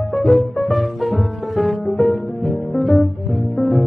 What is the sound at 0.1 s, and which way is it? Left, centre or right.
Music, centre.